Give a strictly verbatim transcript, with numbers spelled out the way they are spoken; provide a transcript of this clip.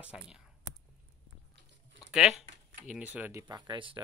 Rasanya. Oke, ini sudah dipakai, sudah.